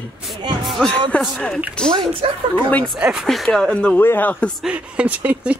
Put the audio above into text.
What? Lynx Africa! Lynx Africa in the warehouse, and Jamesy.